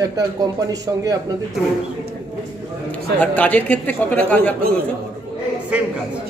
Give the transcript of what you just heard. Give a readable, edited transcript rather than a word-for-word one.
একটা কোম্পানির সঙ্গে আপনাদের। আর কাজের ক্ষেত্রে কতটা কাজ আপনাদের হচ্ছে? সেম কাজ।